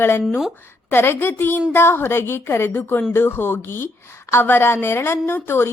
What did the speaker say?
ಗಳನ್ನು ತರಗತಿಯಿಂದ ಹೊರಗೆ ಕರೆದುಕೊಂಡು ಹೋಗಿ ಅವರ ನೆರಳನ್ನು ತೋರಿಸಿ.